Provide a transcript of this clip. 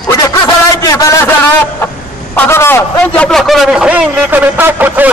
Ugye közel egy évvel ezelőtt azon az egy ablakon, ami fénylik, amit megpucoltak,